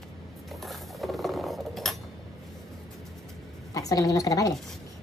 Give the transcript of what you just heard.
Так, соли мы немножко добавили.